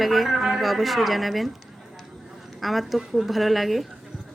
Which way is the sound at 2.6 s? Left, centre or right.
Centre.